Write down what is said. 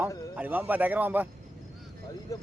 అది పంపా దగ్గర పంపా.